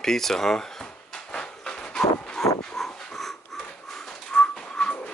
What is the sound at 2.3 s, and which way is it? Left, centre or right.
Dog, centre.